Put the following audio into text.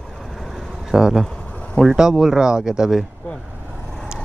चलो उल्टा बोल रहा आगे तभी। कौन?